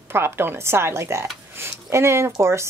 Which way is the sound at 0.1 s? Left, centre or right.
Right.